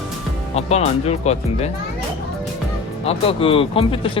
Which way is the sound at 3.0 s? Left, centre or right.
Centre.